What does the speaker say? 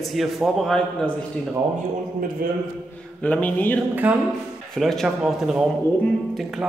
Jetzt hier vorbereiten, dass ich den Raum hier unten mit Wilm laminieren kann. Vielleicht schaffen wir auch den Raum oben, den kleinen.